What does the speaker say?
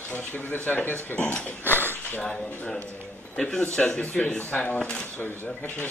Sonuçta biz de Çerkezköylüyüz. Yani Evet. Hepimiz Çerkezköylüyüz. Hepimiz, onu söyleyeceğim. Hepimiz.